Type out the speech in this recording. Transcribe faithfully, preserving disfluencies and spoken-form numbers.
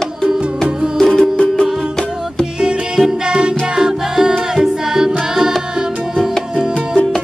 Mengukir indahnya bersamamu.